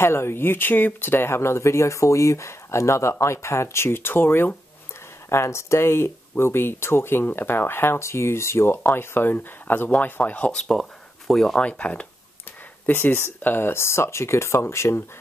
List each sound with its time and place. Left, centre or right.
0.0 s speech: left; by 10.5 s centre
10.5 s speech: centre
11.6 s speech: centre
12.8 s speech: left